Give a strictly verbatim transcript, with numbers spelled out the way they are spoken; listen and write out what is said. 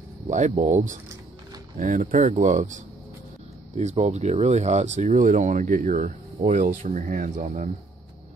Light bulbs, and a pair of gloves. These bulbs get really hot, so you really don't want to get your oils from your hands on them.